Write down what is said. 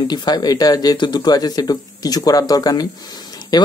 25, এটা যেহেতু দুটো আছে সেটু কিছু করার দরকার নেই। এবার।